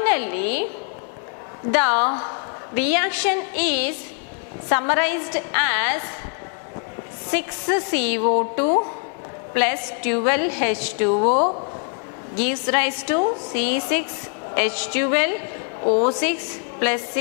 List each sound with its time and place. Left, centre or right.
0.0 s a sound: centre
1.7 s a woman's voice: centre
7.2 s a woman's voice: centre